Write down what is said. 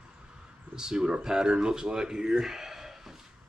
Let's see what our pattern looks like here.